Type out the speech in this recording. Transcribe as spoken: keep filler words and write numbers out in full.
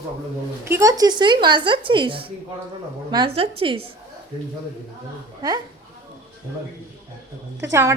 কি করছিস তুই? মাছ ধরছিস? মাছ ধরছিস? হ্যাঁ, তো জামা।